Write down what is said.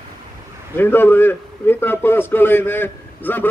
Dzień dobry, witam po raz kolejny.